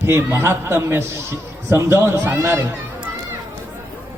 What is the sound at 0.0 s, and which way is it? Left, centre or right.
A man's voice, right.